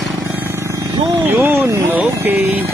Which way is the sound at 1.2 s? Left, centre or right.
Right.